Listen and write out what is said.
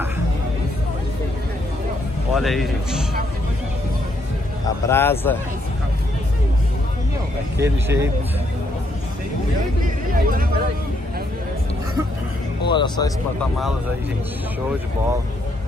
Olha aí, gente. A brasa. Daquele jeito. Olha só esse porta-malas aí, gente. Show de bola.